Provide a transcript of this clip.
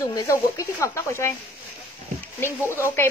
Dùng cái dầu gội kích thích mọc tóc này cho em. Linh Vũ rồi, ok.